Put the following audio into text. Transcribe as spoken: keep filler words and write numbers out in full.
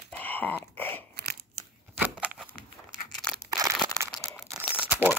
Pack. Sport.